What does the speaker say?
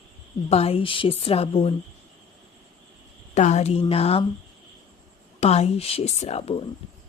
22শে শ্রাবণ, তারই নাম 22শে শ্রাবণ।